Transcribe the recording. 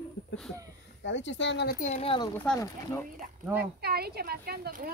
Caliche, usted no le tiene miedo a los gusanos. No. No. Caliche mascando.